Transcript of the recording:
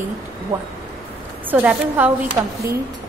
1. So that is how we complete.